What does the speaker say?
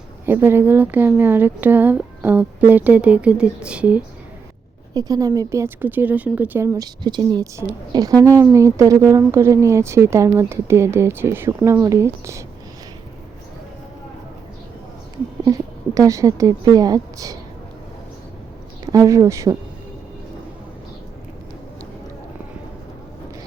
এবার এগুলোকে আমি আরেকটা প্লেটে রেখে দিচ্ছি। এখানে আমি পেঁয়াজ কুচি, রসুন কুচি আর মরিচ কুচি নিয়েছি। এখানে আমি তেল গরম করে নিয়েছি, তার মধ্যে দিয়ে দিয়েছি শুকনো মরিচ, তার সাথে পেঁয়াজ আর রসুন।